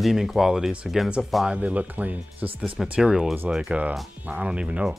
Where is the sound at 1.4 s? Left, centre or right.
Right.